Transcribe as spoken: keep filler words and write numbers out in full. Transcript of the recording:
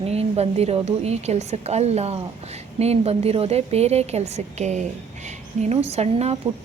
ನೀನು ಬಂದಿರೋದು ಈ ಕೆಲಸಕ್ಕೆ ಅಲ್ಲ, ನೀನು ಬಂದಿರೋದೇ ಬೇರೆ ಕೆಲಸಕ್ಕೆ. ನೀನು ಸಣ್ಣ ಪುಟ್ಟ.